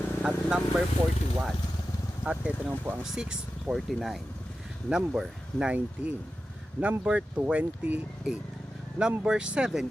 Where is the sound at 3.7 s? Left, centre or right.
Centre.